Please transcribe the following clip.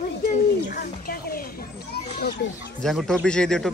جیں کوں ٹوپی چاہیدی ہے، ٹوپی۔